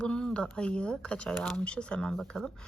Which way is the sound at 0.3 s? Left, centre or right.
Left.